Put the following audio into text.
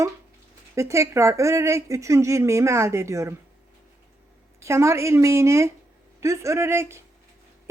Ve tekrar örerek üçüncü ilmeğimi elde ediyorum. Kenar ilmeğini düz örerek.